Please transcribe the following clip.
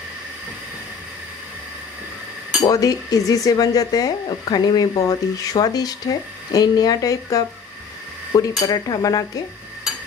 बहुत ही इजी से बन जाते हैं और खाने में बहुत ही स्वादिष्ट है। ये नया टाइप का पूरी पराठा बना के।